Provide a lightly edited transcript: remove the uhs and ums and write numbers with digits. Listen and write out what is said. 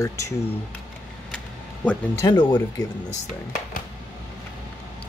To what Nintendo would have given this thing.